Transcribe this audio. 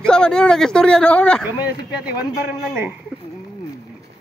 Sama di mo nag-istorya doon na. Gamay na si Piati, one bar lang eh.